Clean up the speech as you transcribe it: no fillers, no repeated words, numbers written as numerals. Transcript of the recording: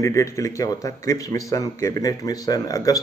Candidate के लिए क्या होता है, Cripps mission, cabinet mission, August।